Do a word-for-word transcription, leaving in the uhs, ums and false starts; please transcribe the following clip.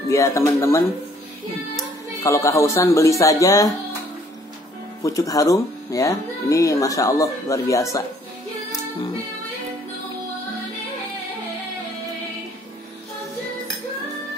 Biar teman-teman kalau kehausan beli saja pucuk harum ya. Ini masya Allah luar biasa. Hmm.